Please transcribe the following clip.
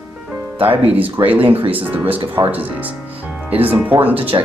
Diabetes greatly increases the risk of heart disease. It is important to check